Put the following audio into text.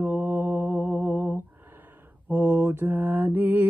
Oh, Danny.